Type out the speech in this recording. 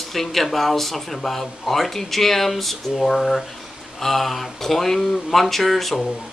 Think about something about Archigems or coin munchers or